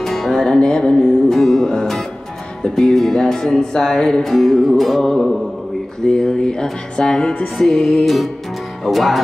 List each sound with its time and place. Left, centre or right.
0.0 s music: centre
7.5 s music: centre